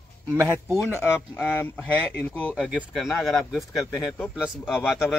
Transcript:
महत्वपूर्ण है इनको गिफ्ट करना। अगर आप गिफ्ट करते हैं तो प्लस वातावरण।